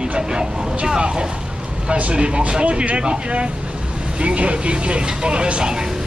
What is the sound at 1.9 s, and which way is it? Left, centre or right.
Speech, right.